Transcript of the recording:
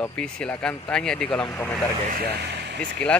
Topi, silakan tanya di kolom komentar guys ya. Ini sekilas.